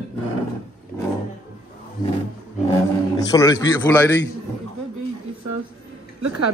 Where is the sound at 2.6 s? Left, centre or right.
Centre.